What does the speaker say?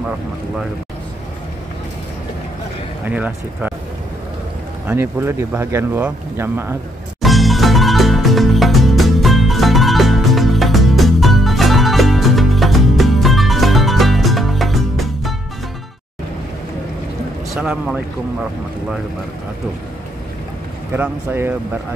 Warahmatullahi wabarakatuh. Inilah situasi. Ini pula di bahagian luar jamaah. Assalamualaikum warahmatullahi wabarakatuh. Sekarang saya berada